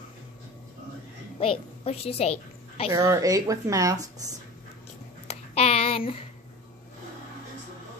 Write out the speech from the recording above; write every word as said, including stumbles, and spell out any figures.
Wait, which is eight? I, There are eight with masks. And.